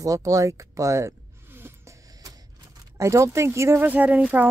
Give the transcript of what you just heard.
Look like, but I don't think either of us had any problems.